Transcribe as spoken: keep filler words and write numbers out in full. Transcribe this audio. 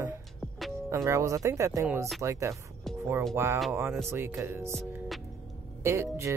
Unravels. I think that thing was like that for a while, honestly, because it just.